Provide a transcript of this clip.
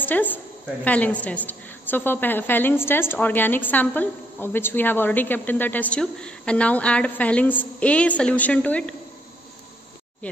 Is Fehling's test. So for Fehling's test, organic sample which we have already kept in the test tube, and now add Fehling's A solution to it.